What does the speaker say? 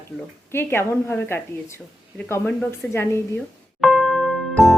কে কেমনভাবে কাটিয়েছো এটা কমেন্ট বক্সে জানিয়ে দিও।